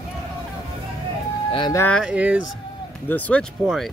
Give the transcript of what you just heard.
And that is the switch point.